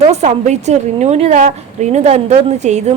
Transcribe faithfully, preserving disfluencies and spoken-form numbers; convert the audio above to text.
സംഭവിച്ചു. റിനുവിന് ഇതാ റിനു ഇതാ എന്തോന്ന് ചെയ്തു.